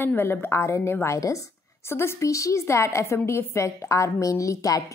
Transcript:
Enveloped RNA virus. So the species that FMD affect are mainly cattle.